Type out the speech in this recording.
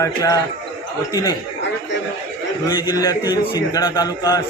च्या वतीने धुळे जिल्ह्यातील शिंदखेडा तालुका.